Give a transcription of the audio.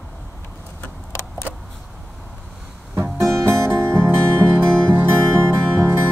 (no speech)